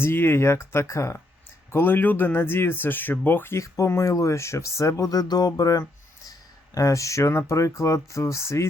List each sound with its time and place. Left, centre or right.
0.0 s speech: left
1.7 s speech: left
3.6 s speech: left
6.7 s speech: left